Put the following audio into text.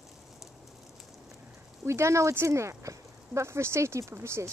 We don't know what's in there, but for safety purposes.